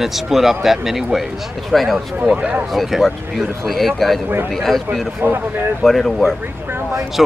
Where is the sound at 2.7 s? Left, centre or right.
Centre.